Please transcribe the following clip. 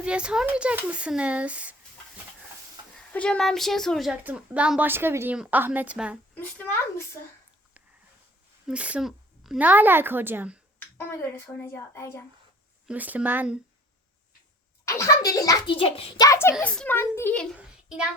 Diye sormayacak mısınız? Hocam ben bir şey soracaktım. Ben başka biriyim. Ahmet ben. Müslüman mısın? Ne alaka hocam? Ona göre sonra cevap vereceğim. Müslüman. Elhamdülillah diyecek. Gerçek Müslüman değil. İnan.